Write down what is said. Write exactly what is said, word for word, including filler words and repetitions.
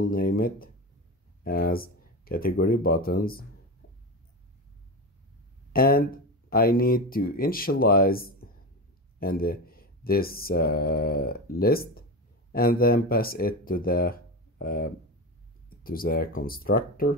Name it as category buttons, and I need to initialize and uh, this uh, list and then pass it to the uh, to the constructor.